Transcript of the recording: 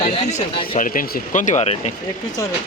350. कोणती व्हरायटी? 21.